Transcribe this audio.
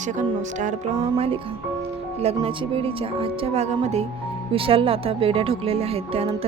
प्रेक्षकांनो, star प्रवाह मालिका लग्नाची बेडीच्या आजच्या भागामध्ये विशालला आता बेड्या ठोकलेल्या आहेत. त्यानंतर.